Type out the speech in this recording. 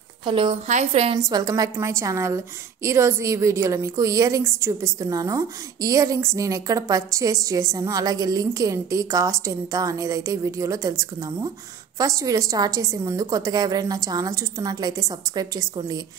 Hello hi friends, welcome back to my channel. ఈరోజు ఈ వీడియోలో మీకు ఇయర్ రింగ్స్ చూపిస్తున్నాను. ఇయర్ రింగ్స్ నేను ఎక్కడ పర్చేస్ చేశాను, అలాగే లింక్ ఏంటి, కాస్ట్ ఎంత అనేది అయితే ఈ వీడియోలో తెలుసుకుందాము. First video start చేసే ముందు కొత్తగా ఎవరైనా నా ఛానల్ చూస్తున్నట్లయితే సబ్స్క్రైబ్ చేసుకోండి.